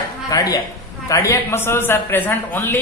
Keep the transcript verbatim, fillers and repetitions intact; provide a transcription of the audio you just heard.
Cardiac. Cardiac muscles are present only.